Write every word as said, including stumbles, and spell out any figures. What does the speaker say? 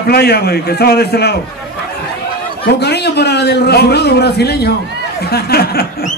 Playa, güey, que estaba de este lado. Con cariño para la del rasurado brasileño.